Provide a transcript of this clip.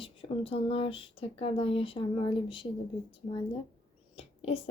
Unutanlar tekrardan yaşar mı? Öyle bir şey de büyük ihtimalle. Neyse.